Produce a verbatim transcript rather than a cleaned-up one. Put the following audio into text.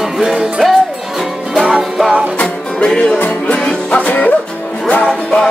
Blues. Hey! Rock, bop, rhythm and blues. I said, rock, bop.